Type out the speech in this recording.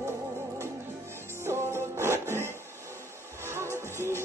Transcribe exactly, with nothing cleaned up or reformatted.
Solo.